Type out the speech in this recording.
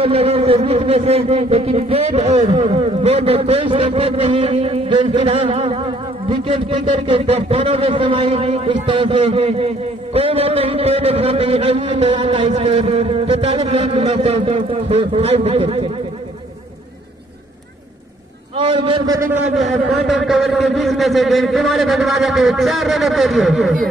लोगों के बीच में से, लेकिन गेंद और बॉल में कोई संपर्क नहीं, गेंद सीधा विकेट कीपर के दस्तानों में समाई। इस तरह से कोई बात नहीं, कोई नुकसान नहीं। अभी दवा का score 45 run loss 5 wicket. और गेंद को निकाल दिया है point of cover के बीच में से, गेंद किनारे भगवा जाते हुए 4 रनों के लिए।